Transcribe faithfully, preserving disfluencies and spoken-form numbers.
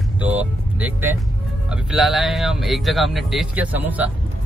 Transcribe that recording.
तो देखते हैं। अभी फिलहाल आए हैं हम एक जगह, हमने टेस्ट किया समोसा।